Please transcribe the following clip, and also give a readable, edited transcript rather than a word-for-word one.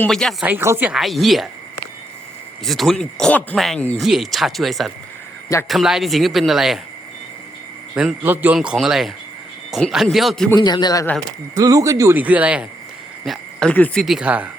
มายัดใส่เขาเสียหายไอ้เหี้ย ไอ้สถุนโคตรแม่งไอ้เหี้ยชาติช่วยสัตว์อยากทำลายในสิ่งที่เป็นอะไรอะ เป็นรถยนต์ของอะไร ของอันเดียวที่มึงยังรู้ๆกันอยู่นี่คืออะไรอะ เนี่ยอะไรคือ city car.